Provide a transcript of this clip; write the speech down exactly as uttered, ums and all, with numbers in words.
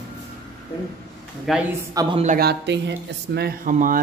Guys अब हम लगाते हैं इसमें हमारा।